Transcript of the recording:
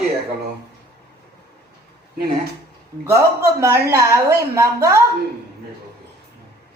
Ya kalau ini nih. Gogo malawi mago.